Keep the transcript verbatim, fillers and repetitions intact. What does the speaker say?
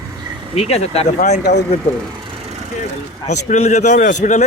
ঠিক আছে। আচ্ছা, ফাইন, কাগজ বের করুন। হসপিটালে যেতে হবে, হসপিটালে।